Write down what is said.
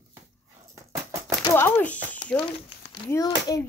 So I will show you if